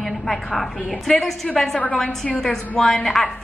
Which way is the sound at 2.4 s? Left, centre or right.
Left.